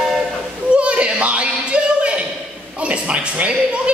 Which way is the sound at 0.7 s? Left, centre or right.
Right.